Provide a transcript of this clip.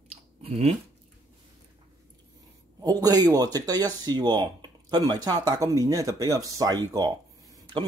嗯，OK 喎，值得一試喎。佢唔係差，但係個面咧就比較細個。咁。